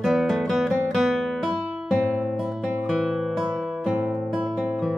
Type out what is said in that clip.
(no speech)